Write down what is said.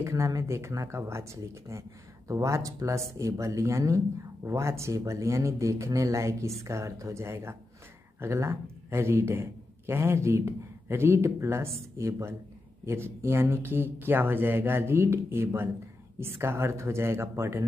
देखना में देखना का वाच लिखते हैं, तो watch plus able यानी वॉचेबल यानी देखने लायक इसका अर्थ हो जाएगा। अगला रीड है, क्या है? Read, read plus able यानी कि क्या हो जाएगा? रीड एबल, इसका अर्थ हो जाएगा पढ़ने।